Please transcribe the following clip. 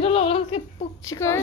Lo lang ke puk chikai.